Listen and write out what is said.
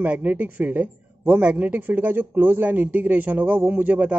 Magnetic field है वो magnetic field का जो close line integration होगा वो मुझे बता।